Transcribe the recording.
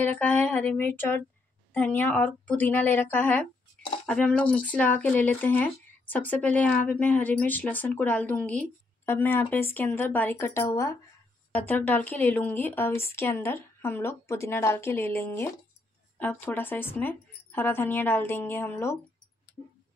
ले रखा है, हरी मिर्च और धनिया और पुदीना ले रखा है। अभी हम लोग मिक्सी लगा के ले लेते हैं। सबसे पहले यहाँ पे मैं हरी मिर्च लहसुन को डाल दूंगी। अब मैं यहाँ पे इसके अंदर बारीक कटा हुआ अदरक डाल के ले लूँगी। अब इसके अंदर हम लोग पुदीना डाल के ले लेंगे। अब थोड़ा सा इसमें हरा धनिया डाल देंगे हम लोग।